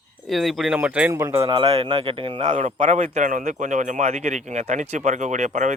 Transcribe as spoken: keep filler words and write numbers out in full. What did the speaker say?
இது இப்படி நம்ம ட்ரெயின் பண்ணுறதுனால என்ன கேட்டிங்கன்னா, அதோட பறவை திறன் வந்து கொஞ்சம் கொஞ்சமாக அதிகரிக்குங்க. தனித்து பறக்கக்கூடிய பறவை.